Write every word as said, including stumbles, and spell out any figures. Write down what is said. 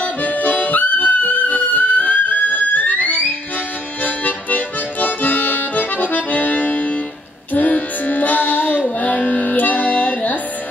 Тут Маланья.